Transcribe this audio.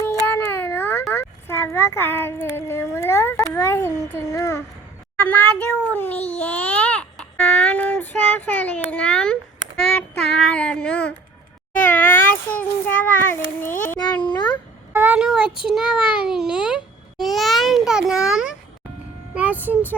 నేను సర్వకార్యములు నిర్వహించును. సమాధి ఉన్నియే ఆనుసలిన తారను ఆశించవారిని నన్ను అవను వచ్చిన వారిని ఇలాంటనం నశించ.